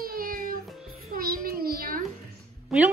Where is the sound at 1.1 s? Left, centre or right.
Right.